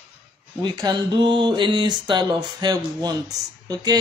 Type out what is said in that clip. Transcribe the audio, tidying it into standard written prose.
We can do any style of hair we want. Okay.